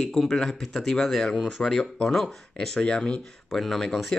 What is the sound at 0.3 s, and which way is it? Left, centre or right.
Speech, centre.